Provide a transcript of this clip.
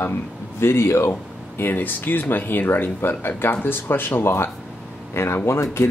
video, and excuse my handwriting, but I've got this question a lot, and I want to get